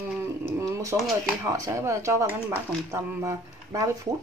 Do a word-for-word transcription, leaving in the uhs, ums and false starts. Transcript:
Một số người thì họ sẽ cho vào ngăn mát khoảng tầm ba mươi phút.